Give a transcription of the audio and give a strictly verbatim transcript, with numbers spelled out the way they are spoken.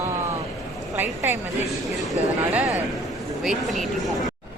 Flight time வந்து இருக்குது, அதனால் வெயிட் பண்ணிகிட்டு இருக்கோம்.